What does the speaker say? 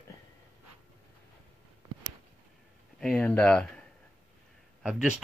And I've just